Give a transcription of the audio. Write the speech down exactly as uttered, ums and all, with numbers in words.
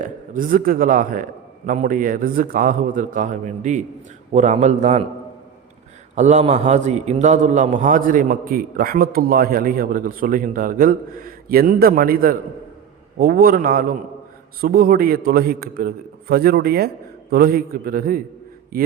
ரிசுக்குகளாக நம்முடைய ரிசுக் ஆகுவதற்காக வேண்டி ஒரு அமல்தான். அல்லாமா ஹாஜி இம்தாதுல்லா முஹாஜிரை மக்கி ரஹ்மத்துல்லாஹி அலைஹி அவர்கள் சொல்லுகின்றார்கள், எந்த மனிதர் ஒவ்வொரு நாளும் சுபுஹுடைய தொழுகைக்கு பிறகு, ஃபஜருடைய தொழுகைக்கு பிறகு.